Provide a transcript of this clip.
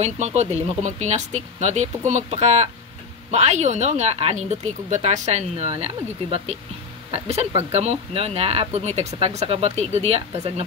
Point man ko, dili man ko magplastic, no, di po ko magpaka maayo, no, nga nindot kay kog batasan, no, na magyud koy bati. Bisan pag kamo, no, naa pud mo'y tagsa-tagsa ka bati gud diya, basag na.